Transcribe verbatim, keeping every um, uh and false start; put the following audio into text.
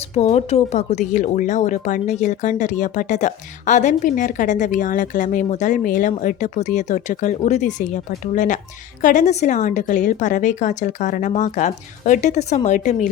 Porto பகுதியில் உள்ள ஒரு பண்ணையில் கண்டறியப்பட்டது. அதன் பின்னர் கடந்த வியாழக்கிழமை முதல் மேலும் எட்டு புதிய தொற்றுகள் உறுதி செய்யப்பட்டுள்ளன. கடந்த சில ஆண்டுகளில் பறவை காய்ச்சல் காரணமாக எட்டு தசம் எட்டு.